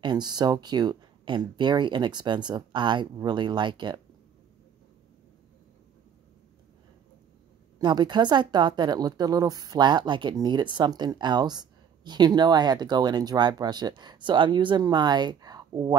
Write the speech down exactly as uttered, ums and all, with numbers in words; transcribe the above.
And so cute and very inexpensive. I really like it. Now, because I thought that it looked a little flat, like it needed something else, you know I had to go in and dry brush it. So I'm using my white.